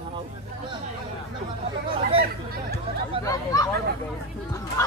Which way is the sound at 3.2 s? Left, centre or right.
Centre.